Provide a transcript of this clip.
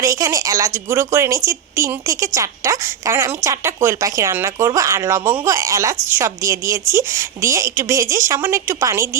এখানে এলাচ গুঁড়ো করে নিয়েছি 3 থেকে 4টা, কারণ আমি 4টা কোয়েল পাখি রান্না করব। আর লবঙ্গ এলাচ সব দিয়ে দিয়েছি। দিয়ে একটু ভেজে সামান্য একটু পানি দিয়ে।